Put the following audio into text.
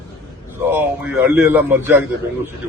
So ಈ ಹಳ್ಳಿ ಎಲ್ಲ ಮರ್ಜ್ ಆಗಿದೆ ಬೆಂಗಳೂರು ಸಿಟಿ.